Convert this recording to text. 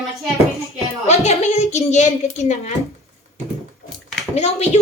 มาแช่ฟรีซให้แกหน่อย ว่าแกไม่ได้กินเย็นแกกินอย่างนั้น ไม่ต้องไปยุ่ง